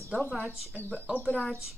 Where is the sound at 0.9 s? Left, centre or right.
Right.